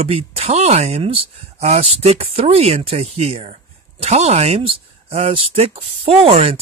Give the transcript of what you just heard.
Be times stick 3 into here, times stick 4 into.